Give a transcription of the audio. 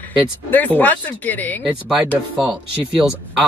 It's forced. There's lots of getting. It's by default. She feels